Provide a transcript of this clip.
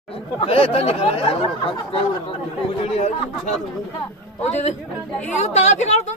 अरे इतना निकाला है। ये दांत निकाल।